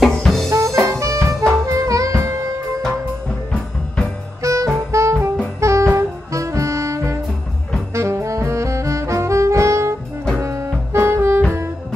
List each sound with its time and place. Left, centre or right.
0.0 s music: centre
0.5 s jazz: right
1.7 s saxophone: right
4.4 s music: right
7.9 s saxophone: right
10.4 s music: right